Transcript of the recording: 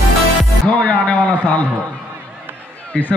हो या आने वाला साल हो, इस।